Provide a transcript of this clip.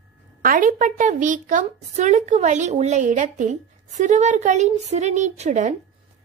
அடிபட்ட வீக்கம், சுளுக்கு வலி உள்ள இடத்தில் சிறுவர்களின் சிறுநீற்றுடன்.